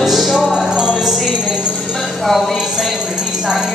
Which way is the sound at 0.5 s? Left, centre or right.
Centre.